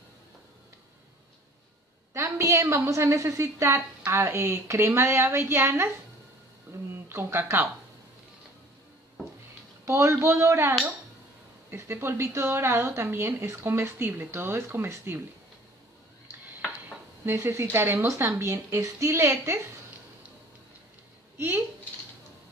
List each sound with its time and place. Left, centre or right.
2.1 s a woman's voice: right
6.9 s speech: right
9.8 s a woman's voice: right
17.3 s a woman's voice: right
21.4 s speech: right